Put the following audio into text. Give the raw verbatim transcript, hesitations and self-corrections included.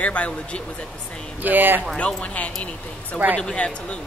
Everybody legit was at the same level. Yeah. Like, no one had anything. So Right. what do we have to lose?